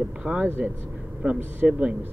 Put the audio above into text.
Deposits from siblings.